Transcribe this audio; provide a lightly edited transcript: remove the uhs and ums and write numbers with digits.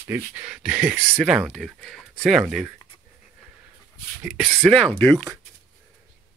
Duke, Duke, sit down, Duke. Sit down, Duke. Sit down, Duke.